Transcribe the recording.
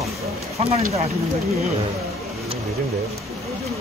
상관인 줄 아시는 거지. 네. 늦은데.